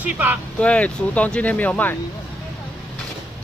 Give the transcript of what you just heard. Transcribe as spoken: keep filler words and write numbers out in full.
七百。对，竹东今天没有卖。